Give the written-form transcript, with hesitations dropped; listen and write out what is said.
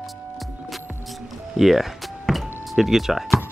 Yeah, good try.